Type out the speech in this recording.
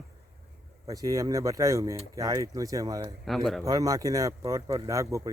પછી એમને બતાવ્યું મેં કે આ રીતનું છે મારે. હા, બરાબર. ફળ માખીને પ્લોટ પર ડાઘ બહુ પડી.